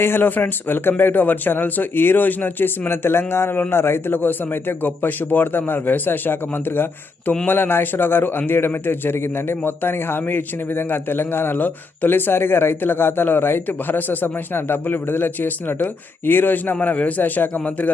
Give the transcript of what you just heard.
Hello friends, welcome back to our channel. So ఈ రోజున వచ్చేసి మన తెలంగాణలో ఉన్న రైతుల కోసం అయితే గొప్ప శుభవార్త మన వ్యవసాయ శాఖ మంత్రిగా తుమ్మల నాగేశ్వరరావు గారు అందించడం అయితే జరిగిందండి. మొత్తానికి హామీ ఇచ్చిన విధంగా తెలంగాణలో తొలిసారిగా రైతుల ఖాతాలో రైతు భరోసా సంబంధించిన డబ్బులు విడుదల చేస్తున్నట్టు ఈ రోజున మన వ్యవసాయ శాఖ మంత్రిగా.